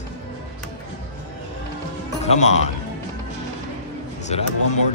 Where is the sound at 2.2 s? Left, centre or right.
Centre.